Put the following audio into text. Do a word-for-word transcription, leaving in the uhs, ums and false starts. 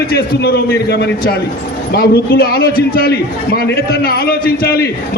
చేస్తున్నారో మీరు గమనించాలి. మా వృద్ధులు ఆలోచించాలి, మా నేతన్న ఆలోచించాలి.